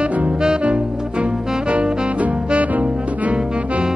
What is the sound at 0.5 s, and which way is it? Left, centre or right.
Music, right.